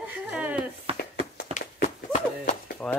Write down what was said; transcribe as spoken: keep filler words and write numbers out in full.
Yes. Ouais.